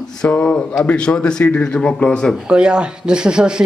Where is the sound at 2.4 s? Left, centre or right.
Centre.